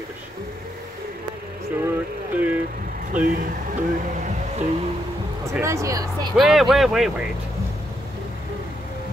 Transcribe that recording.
Okay. Wait, wait, wait, wait.